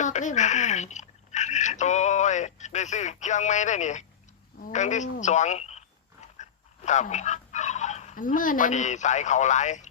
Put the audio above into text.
อกเลยบ่ค่ะ โอ้ย ได้ซื้อเครื่องใหม่ได้นี่ โอ้ เครื่องที่สองครับ อันมื้อนั้น พอดีสายเขาหลาย